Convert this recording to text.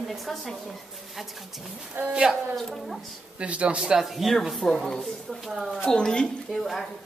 Een kassaatje uit de kantine. Ja. Dus dan staat hier bijvoorbeeld Connie. Heel erg.